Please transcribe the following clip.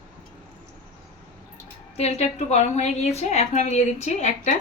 তেলটা একটু গরম হয়ে গিয়েছে, এখন আমি দিয়ে দিচ্ছি একটা